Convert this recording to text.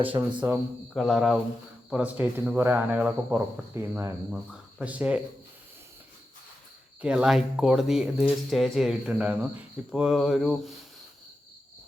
ഉത്സവം കളറാവും, പുറം സ്റ്റേറ്റിൽ നിന്ന് കുറേ ആനകളൊക്കെ പുറപ്പെട്ടിരുന്നായിരുന്നു. പക്ഷേ കേരള ഹൈക്കോടതി ഇത് സ്റ്റേ ചെയ്തിട്ടുണ്ടായിരുന്നു. ഇപ്പോൾ ഒരു.